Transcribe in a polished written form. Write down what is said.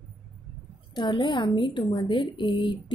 তাহলে আমি তোমাদের এই।